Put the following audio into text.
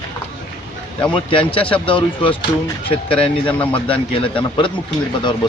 त्यामुळे त्यांच्या शब्दावर विश्वास ठेवून शेतकऱ्यांनी त्यांना मतदान केलं, त्यांना परत मुख्यमंत्री पदावर.